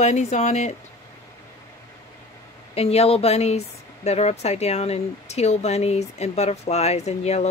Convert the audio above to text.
Bunnies on it, and yellow bunnies that are upside down, and teal bunnies and butterflies and yellow.